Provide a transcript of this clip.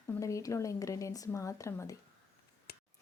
നമ്മുടെ വീട്ടിലുള്ള ഇൻഗ്രീഡിയൻസ് മാത്രം മതി.